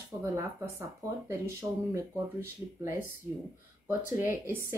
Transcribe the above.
For the love, the support that you show me. May God richly bless you. But today is